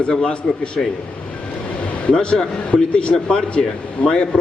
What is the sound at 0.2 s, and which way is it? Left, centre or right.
Speech, left.